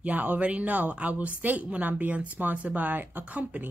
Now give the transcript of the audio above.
Y'all already know I will state when I'm being sponsored by a company.